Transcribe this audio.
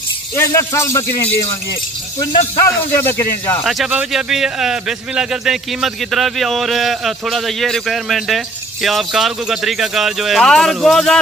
ये नस्ल बकरी दी होंदी, कोई नस्ल होंदी बकरी का। अच्छा बाबू जी, अभी बिस्मिल्लाह करते हैं कीमत की तरफ भी, और थोड़ा सा ये रिक्वायरमेंट है कि आप कार्गो का तरीकाकार जो है। कार्गो।